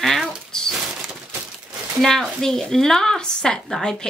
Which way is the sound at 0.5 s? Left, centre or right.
Centre.